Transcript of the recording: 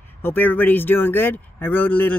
Hope everybody's doing good. I wrote a little